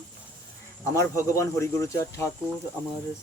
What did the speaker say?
আমার ভগবান হরিগুরুচাঁদ ঠাকুর, আমার।